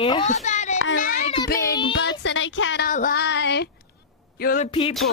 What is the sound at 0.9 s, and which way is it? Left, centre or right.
Child singing, left.